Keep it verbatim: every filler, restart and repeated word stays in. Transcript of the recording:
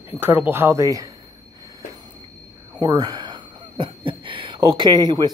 Incredible how they were okay with.